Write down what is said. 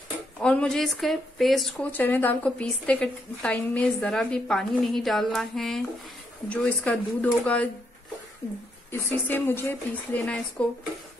और मुझे इसके पेस्ट को, चने दाल को पीसते के टाइम में ज़रा भी पानी नहीं डालना है। जो इसका दूध होगा इसी से मुझे पीस लेना है इसको।